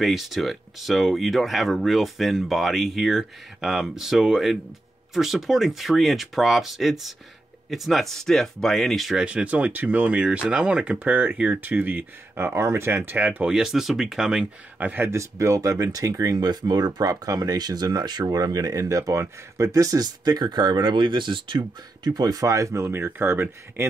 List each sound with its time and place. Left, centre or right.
0.0 s speech: centre
9.2 s speech: centre
13.5 s speech: centre
15.0 s speech: right